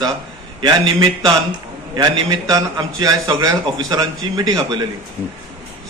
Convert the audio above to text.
ह्या निमित्तान आमची आयज सगळ्या ऑफिसरांची मिटींग आपयलेली.